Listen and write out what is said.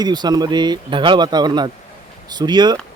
दिवसांमध्ये ढगाळ वातावरणात सूर्य.